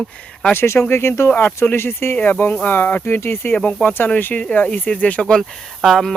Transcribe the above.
আর সেই সঙ্গে কিন্তু 48 ইসি এবং 20 ইসি এবং 55 ইসির যে সকল